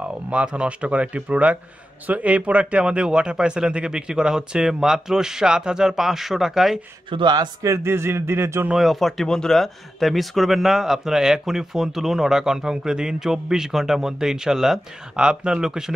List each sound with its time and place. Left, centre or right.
0.0 s speech: right; by 6.8 s centre
7.8 s speech: right
8.7 s speech: centre
9.3 s speech: centre
9.6 s speech: centre